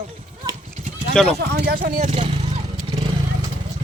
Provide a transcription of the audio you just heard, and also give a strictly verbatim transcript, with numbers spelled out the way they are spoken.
ચલો. আসো, আসো, নিয়ে যাও।